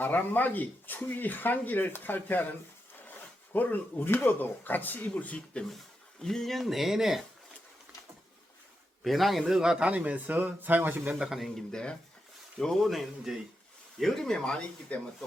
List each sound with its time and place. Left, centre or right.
0.0 s speech: left
6.2 s speech: centre
9.0 s speech: centre
9.4 s speech: centre
9.9 s speech: right
11.1 s speech: centre
11.7 s speech: centre
12.8 s speech: centre
14.9 s speech: left